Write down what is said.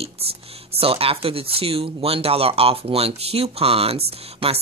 So after the two $1 off one coupons, my